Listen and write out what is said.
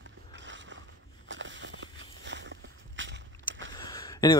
Anyway.